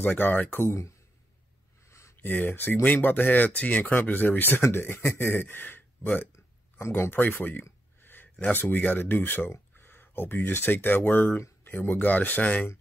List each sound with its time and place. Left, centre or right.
0.0 s speech: left
1.9 s a sound: left
2.1 s speech: left